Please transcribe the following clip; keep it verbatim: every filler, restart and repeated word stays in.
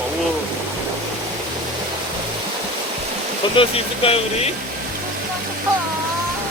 우와. 건널 수 있을까요, 우리?